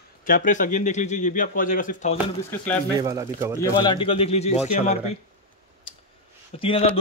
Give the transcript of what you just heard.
Caprice again देख लीजिए, ये भी आपको आ जाएगा सिर्फ 1000 रुपीज़ के स्लैब में। ये वाला भी कवर ये वाला आर्टिकल देख लीजिए, इसकी MRP 3200।